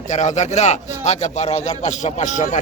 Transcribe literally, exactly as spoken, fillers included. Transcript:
তেরো হাজার কিরা আগে বারো হাজার পাঁচশো পাঁচশো।